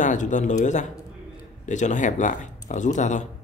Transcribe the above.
Là chúng ta nới ra để cho nó hẹp lại và rút ra thôi.